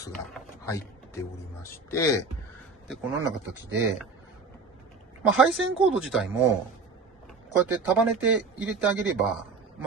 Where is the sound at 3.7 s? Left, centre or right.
Centre.